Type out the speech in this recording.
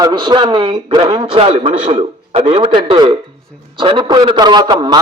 విషయాన్ని గ్రహించాలి మనుషులు. అదేమిటంటే, చనిపోయిన తర్వాత.